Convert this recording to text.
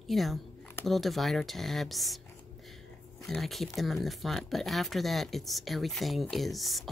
You know, little divider tabs, and I keep them in the front. But after that, it's everything is